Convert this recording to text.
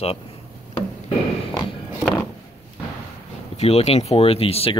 Up. If you're looking for the cigarette